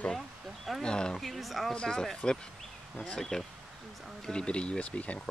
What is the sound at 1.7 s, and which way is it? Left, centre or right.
Speech, centre.